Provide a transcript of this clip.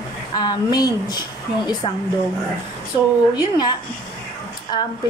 Mange yung isang dog. So, yun nga.